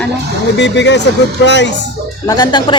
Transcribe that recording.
Ano? Ang ibibigay sa good price. Magandang price.